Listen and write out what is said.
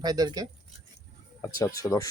ভাইদেরকে। আচ্ছা আচ্ছা। দর্শক।